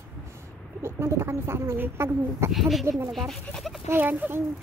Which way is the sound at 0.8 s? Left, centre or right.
Right.